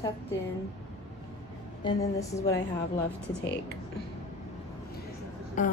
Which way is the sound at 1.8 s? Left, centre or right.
Centre.